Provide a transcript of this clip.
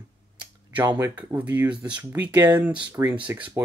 John Wick reviews this weekend, Scream 6 spoilers.